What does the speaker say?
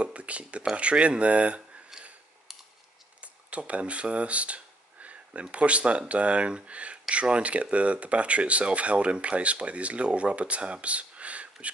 Put the battery in there, top end first, and then push that down, trying to get the battery itself held in place by these little rubber tabs, which